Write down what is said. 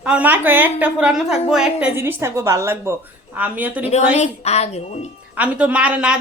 আমার মা কয় একটা পুরানো থাকবো, একটা জিনিস থাকবো, ভাল লাগবো। আমি এত অনেক আগে অনেক। আমি তো মার না।